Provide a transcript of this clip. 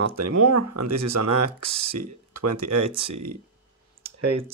Not anymore. And this is an X28C.